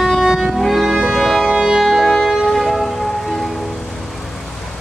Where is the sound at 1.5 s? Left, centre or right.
Centre.